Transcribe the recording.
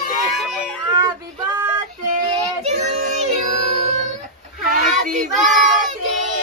Happy birthday to you. Happy birthday.